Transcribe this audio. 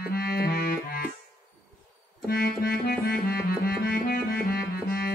(no speech)